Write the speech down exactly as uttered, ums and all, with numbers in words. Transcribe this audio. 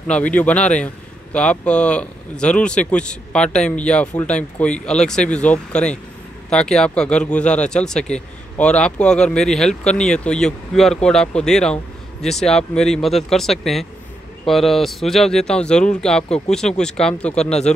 अपना वीडियो बना रहे हैं, तो आप ज़रूर से कुछ पार्ट टाइम या फुल टाइम कोई अलग से भी जॉब करें ताकि आपका घर गुजारा चल सके। और आपको अगर मेरी हेल्प करनी है तो ये Q R code आपको दे रहा हूँ, जिससे आप मेरी मदद कर सकते हैं। पर सुझाव देता हूँ ज़रूर कि आपको कुछ न कुछ काम तो करना ज़रूर।